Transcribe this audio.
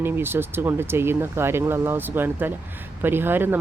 വിശ്വസിച്ചുകൊണ്ട് ചെയ്യുന്ന കാര്യങ്ങൾ അള്ളാഹു സുബ്ഹാനഹു വ തആല പരിഹാരം.